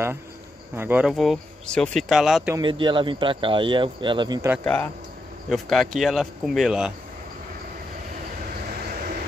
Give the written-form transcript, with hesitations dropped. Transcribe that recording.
Agora eu vou, se eu ficar lá, eu tenho medo de ela vir pra cá. Aí ela vir pra cá, eu ficar aqui e ela comer lá.